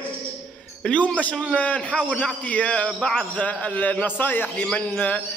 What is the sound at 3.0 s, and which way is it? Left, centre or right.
Speech, centre.